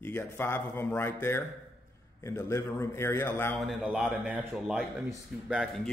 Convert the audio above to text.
You got 5 of them right there in the living room area, allowing in a lot of natural light. Let me scoot back and give